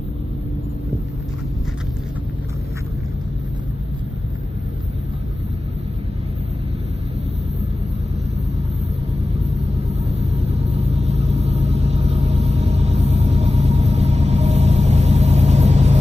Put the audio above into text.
(no speech)